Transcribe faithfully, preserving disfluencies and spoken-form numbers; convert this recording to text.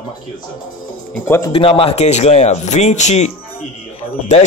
Enquanto o dinamarquês ganha vinte, dez.